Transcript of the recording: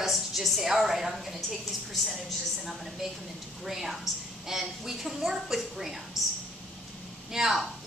Us to just say, all right, I'm going to take these percentages and I'm going to make them into grams. And we can work with grams. Now,